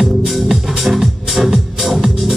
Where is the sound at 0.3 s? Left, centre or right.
Centre.